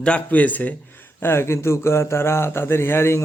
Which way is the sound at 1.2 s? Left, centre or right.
Left.